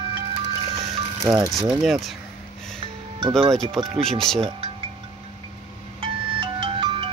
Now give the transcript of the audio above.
Так, звонят. Ну, давайте подключимся.